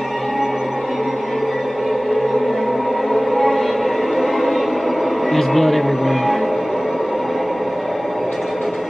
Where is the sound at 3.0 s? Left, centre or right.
Centre.